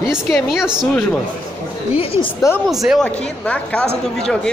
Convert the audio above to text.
Esqueminha sujo, mano. E estamos eu aqui na casa do videogame.